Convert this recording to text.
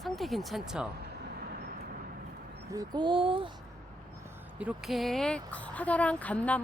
상태 괜찮죠? 그리고 이렇게 커다란 감나무.